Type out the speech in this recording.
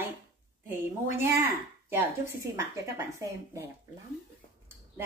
Thì mua nha. Chờ chút CC mặc cho các bạn xem, đẹp lắm.